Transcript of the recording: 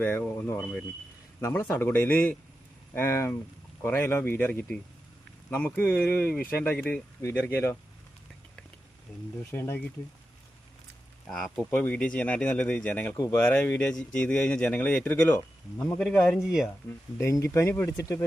വേഗം ഒന്ന് ഓർമ്മ വരുന്നു. നമ്മളെ സടുകുടയിൽ കുറേ എല്ലാം വീഡിയോ ഇറക്കിയിട്ട് നമുക്ക് ഒരു വിഷയം ഉണ്ടാക്കിയിട്ട് വീഡിയോ ഇറക്കിയാലോ? എന്ത് വിഷയം ഉണ്ടാക്കിയിട്ട്? അപ്പൊ വീഡിയോ ചെയ്യാനായിട്ട് നല്ലത് ജനങ്ങൾക്ക് ഉപകാരമായ വീഡിയോ ചെയ്ത് കഴിഞ്ഞാൽ ജനങ്ങളെ ഏറ്റെടുക്കല്ലോ. നമുക്കൊരു കാര്യം ചെയ്യാം, ഡെങ്കിപ്പനി പിടിച്ചിട്ട്.